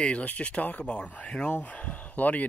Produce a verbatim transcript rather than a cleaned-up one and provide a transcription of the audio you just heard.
Let's just talk about them. You know, a lot of you